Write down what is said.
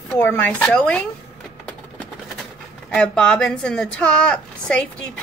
For my sewing. I have bobbins in the top, safety